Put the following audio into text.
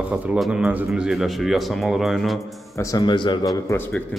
Xatırladım, mənzilimiz yerləşir Yasamal rayonu, Həsənbəy Zərdabi prospektində.